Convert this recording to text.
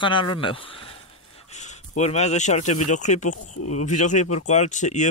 Canalul meu. Urmează și alte videoclipuri cu alți.